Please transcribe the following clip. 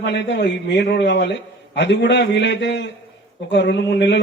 పని అయితే ఈ మెయిన్ రోడ్ కావాలి. అది కూడా వీలైతే ఒక 2-3 నెలలు.